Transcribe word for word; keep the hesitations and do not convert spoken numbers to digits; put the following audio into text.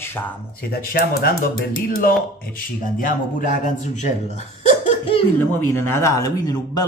Setacciamo tanto bellillo e ci cantiamo pure la canzoncella. E quello mo viene Natale, quindi un bello.